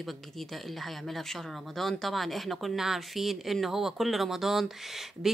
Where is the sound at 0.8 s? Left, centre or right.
Centre.